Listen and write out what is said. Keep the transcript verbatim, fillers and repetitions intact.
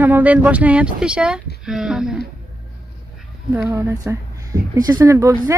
Kamolda endi boshlanyapti isha. Xudo xohlasa. Necha sinf bo'ldingiz?